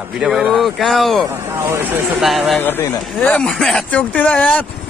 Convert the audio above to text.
Video भइरहेको। कहाँ हो? कहाँ हो? यसो यसो दायाँ बायाँ गर्दै हिँड। ए, मलाई चोकतिर यार।